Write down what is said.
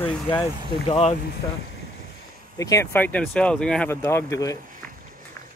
These guys, their dogs and stuff. They can't fight themselves. They're gonna have a dog do it.